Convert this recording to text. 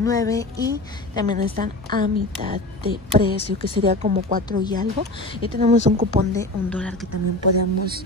Y también están a mitad de precio, que sería como 4 y algo. Y tenemos un cupón de $1 que también podemos.